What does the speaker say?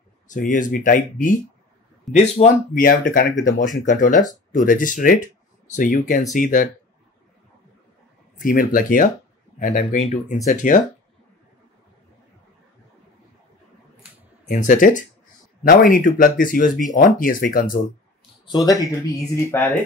So USB type B. This one we have to connect with the motion controllers to register it. So you can see that female plug here, and I'm going to insert here. Insert it. Now I need to plug this USB on PS5 console so that it will be easily paired.